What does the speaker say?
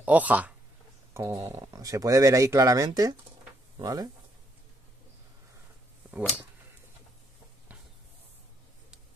Hoja, como se puede ver ahí claramente, ¿vale? Bueno.